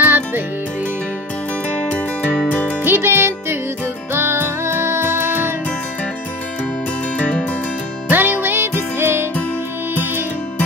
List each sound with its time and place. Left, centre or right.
0.0 s music: right
1.9 s music: left
2.8 s music: right
7.2 s music: left
8.1 s music: right